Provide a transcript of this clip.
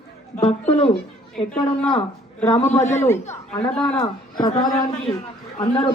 భక్తులు ఎక్కడున్నా గ్రామ ప్రజలు అన్నదాన ప్రసాదానికి అందరూ.